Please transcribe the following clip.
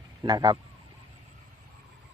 นะครับ